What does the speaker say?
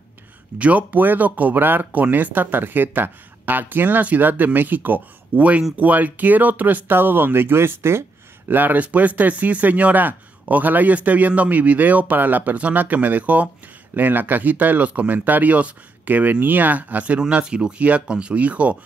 ¿Yo puedo cobrar con esta tarjeta aquí en la Ciudad de México o en cualquier otro estado donde yo esté? La respuesta es sí, señora. Ojalá y esté viendo mi video para la persona que me dejó en la cajita de los comentarios que venía a hacer una cirugía con su hijo.